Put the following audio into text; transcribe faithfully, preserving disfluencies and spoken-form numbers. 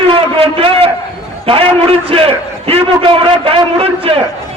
வந்து டைம் முடிஞ்சு, திமுக டைம் முடிஞ்சு.